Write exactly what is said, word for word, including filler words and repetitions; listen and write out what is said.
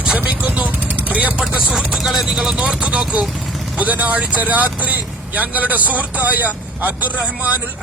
ക്ഷമിക്കുന്നു. പ്രിയപ്പെട്ട സുഹൃത്തുക്കളെ, നിങ്ങളൊന്ന് ഓർത്തു നോക്കൂ. ബുധനാഴ്ച രാത്രി ഞങ്ങളുടെ സുഹൃത്തായ അബ്ദുറഹ്മാനുൽ.